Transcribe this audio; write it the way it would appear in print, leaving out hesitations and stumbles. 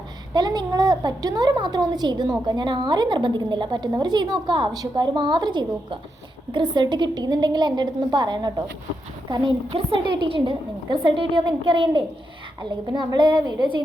എന്തായാലും നിങ്ങൾ പറ്റുന്നവർ മാത്രം ഒന്ന് ചെയ്ത് നോക്കുക. ഞാൻ ആരെയും നിർബന്ധിക്കുന്നില്ല. പറ്റുന്നവർ ചെയ്ത് നോക്കുക, ആവശ്യക്കാർ മാത്രം ചെയ്ത് നോക്കുക. നിങ്ങൾക്ക് റിസൾട്ട് കിട്ടിയെന്നുണ്ടെങ്കിൽ എന്റെ അടുത്തൊന്ന് പറയണം കേട്ടോ. കാരണം എനിക്ക് റിസൾട്ട് കിട്ടിയിട്ടുണ്ട്, നിങ്ങൾക്ക് റിസൾട്ട് കിട്ടിയോന്ന് എനിക്കറിയണ്ടേ. അല്ലെങ്കിൽ പിന്നെ നമ്മൾ വീഡിയോ.